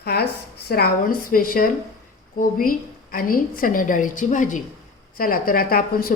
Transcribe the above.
खास श्रावण स्पेशल कोबी आणि चण्या डाळीची भाजी. चला तर आता आपण.